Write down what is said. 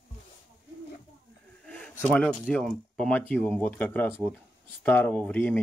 Самолет сделан по мотивам вот как раз вот старого времени.